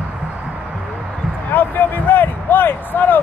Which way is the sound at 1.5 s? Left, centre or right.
Left.